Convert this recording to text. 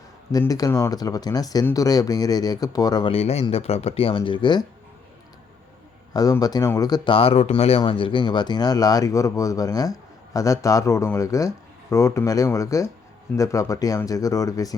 திண்டுக்கல் மாவட்டத்தில் பார்த்திங்கன்னா செந்துறை அப்படிங்கிற ஏரியாவுக்கு போகிற வழியில் இந்த ப்ராப்பர்ட்டி அமைஞ்சிருக்கு. அதுவும் பார்த்திங்கன்னா உங்களுக்கு தார் ரோட்டு மேலேயே அமைஞ்சிருக்கு. இங்கே பார்த்தீங்கன்னா லாரி கூட போகுது பாருங்கள். அதான் தார் ரோடு. உங்களுக்கு ரோட்டு மேலேயே உங்களுக்கு இந்த ப்ராப்பர்ட்டி அமைஞ்சிருக்கு. Road facing.